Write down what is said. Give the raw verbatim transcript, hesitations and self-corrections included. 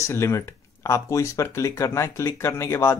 Limit, आपको इस पर क्लिक करना है। क्लिक करने के बाद।